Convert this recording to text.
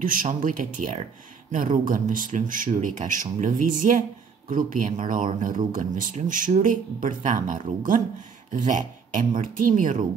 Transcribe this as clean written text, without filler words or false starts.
Dy shembujt e tjerë. Në rrugën Myslym Shyri ka shumë lëvizje, grupi emëror në rrugën Myslym Shyri, bërthama rrugën dhe emërtimi i rrugës.